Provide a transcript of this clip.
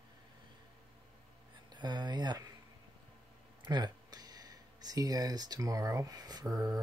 And, yeah. Anyway, see you guys tomorrow for